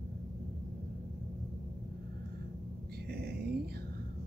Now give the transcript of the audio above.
Okay.